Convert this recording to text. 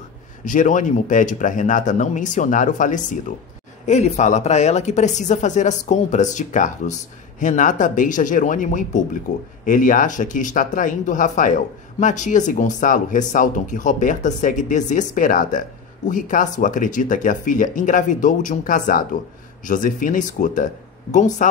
Jerônimo pede para Renata não mencionar o falecido. Ele fala para ela que precisa fazer as compras de Carlos. Renata beija Jerônimo em público. Ele acha que está traindo Rafael. Matias e Gonçalo ressaltam que Roberta segue desesperada. O ricaço acredita que a filha engravidou de um casado. Josefina escuta. Gonçalo.